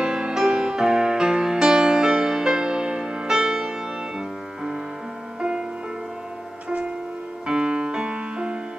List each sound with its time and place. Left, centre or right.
0.0 s music: centre
7.4 s music: centre